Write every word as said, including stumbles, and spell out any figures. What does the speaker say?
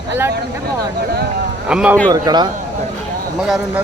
Alert ఉంటే బాగుండు. అమ్మ ఉన్నారు ఇక్కడ. అమ్మగారు ఉన్నారు.